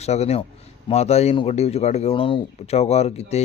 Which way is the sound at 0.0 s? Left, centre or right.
Left.